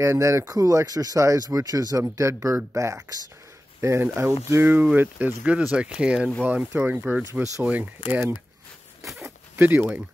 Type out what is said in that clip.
And then a cool exercise, which is dead bird backs. And I will do it as good as I can while I'm throwing birds, whistling, and videoing.